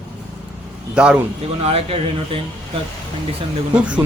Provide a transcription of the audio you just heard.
দারুণ। দেখুন, আর একটা রেনো 10, তার কন্ডিশন দেখুন। খুব।